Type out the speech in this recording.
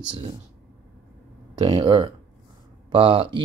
值等于2，把一。